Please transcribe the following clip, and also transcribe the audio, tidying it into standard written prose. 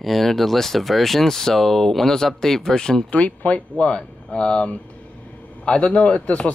And the list of versions. So Windows Update version 3.1. I don't know if this was